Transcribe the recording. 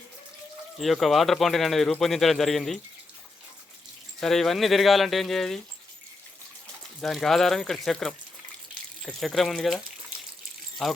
ఈ యొక్క water fountain అనేది రూపొందించడం జరిగింది. సరే, ఇవన్నీ తిరగాలంటే ఏం చేయాలి? దానికి ఆధారం ఇక్కడ చక్రం. ఇక్కడ చక్రం ఉంది కదా. ఆ.